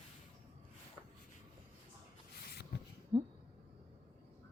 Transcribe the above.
응?